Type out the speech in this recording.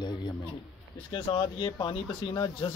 जाएगी हमें। इसके साथ ये पानी पसीना जज्ब।